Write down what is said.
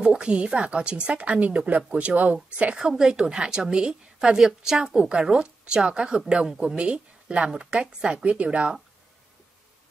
Vũ khí và có chính sách an ninh độc lập của châu Âu sẽ không gây tổn hại cho Mỹ và việc trao củ cà rốt cho các hợp đồng của Mỹ là một cách giải quyết điều đó.